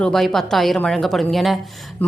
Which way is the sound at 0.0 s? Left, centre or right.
Centre.